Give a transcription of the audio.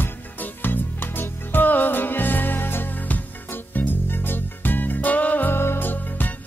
Oh yeah. Oh.